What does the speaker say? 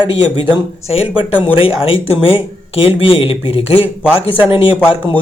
விதம், செயல்பட்ட முறை அனைத்துமே கேள்வியை எழுப்பியிருக்கு. பாகிஸ்தான் அணியை பார்க்கும்போது.